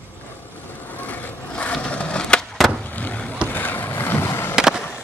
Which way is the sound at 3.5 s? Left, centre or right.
Left.